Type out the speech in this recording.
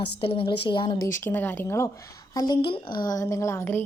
മാസത്തിൽ നിങ്ങൾ ചെയ്യാൻ ഉദ്ദേശിക്കുന്ന കാര്യങ്ങളോ അല്ലെങ്കിൽ നിങ്ങൾ.